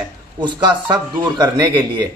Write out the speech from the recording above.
उसका सब दूर करने के लिए।